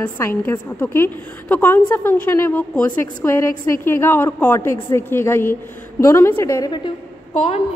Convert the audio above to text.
Sign के साथ। Okay, तो कौन सा फंक्शन है वो? Cosec square x देखिएगा और कॉट एक्स देखिएगा, ये दोनों में से डेरिवेटिव कौन?